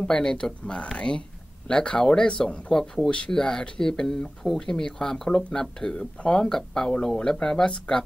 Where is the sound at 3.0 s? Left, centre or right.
Left.